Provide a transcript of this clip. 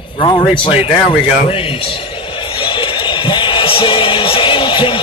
Wrong replay. There we go. Brees. Pass is incomplete.